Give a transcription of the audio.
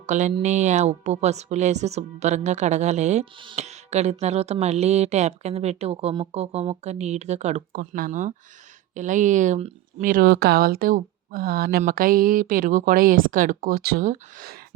ముక్కలన్నీ ఆ ఉప్పు పసుపులు వేసి శుభ్రంగా కడగాలి. కడిగిన తర్వాత మళ్ళీ ట్యాప్ కింద పెట్టి ఒక్కో ముక్క ఒక్కో ముక్క నీట్గా కడుక్కుంటున్నాను. ఇలా మీరు కావాలంటే నిమ్మకాయ పెరుగు కూడా వేసి కడుక్కోవచ్చు.